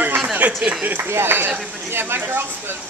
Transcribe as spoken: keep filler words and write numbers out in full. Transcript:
Yeah. Yeah, my girls spoke.